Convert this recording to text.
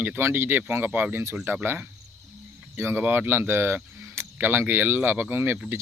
நீங்கள் தோண்டிக்கிட்டே போங்கப்பா அப்படின்னு சொல்லிட்டாப்புல. இவங்க பாட்டில் அந்த கிழங்கு எல்லா பக்கமுமே பிடிச்சி.